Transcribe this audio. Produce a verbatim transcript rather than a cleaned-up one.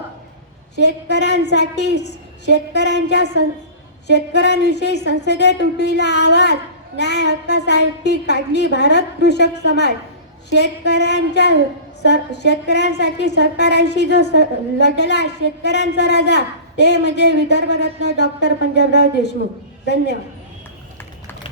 शेतकऱ्यांसाठी शेतकऱ्यांच्या सं शेतकऱ्यांविषयी संसदेत उठविला आवाज, न्याय हक्कासाठी काढली भारत कृषक समाज. शेतकऱ्यांच्या सर शेतकऱ्यांसाठी सरकारांशी जो स लढला शेतकऱ्यांचा राजा, ते म्हणजे विदर्भरत्न डॉक्टर पंजाबराव देशमुख. धन्यवाद.